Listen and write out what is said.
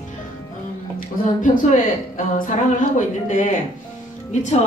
우선 평소에 사랑을 하고 있는데 미처.